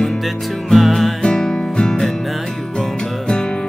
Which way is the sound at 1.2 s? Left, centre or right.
Centre.